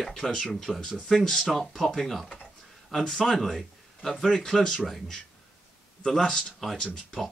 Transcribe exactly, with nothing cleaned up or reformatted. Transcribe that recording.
Get closer and closer, things start popping up. And finally, at very close range, the last items pop.